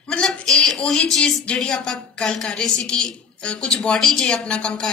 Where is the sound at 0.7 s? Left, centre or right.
Centre.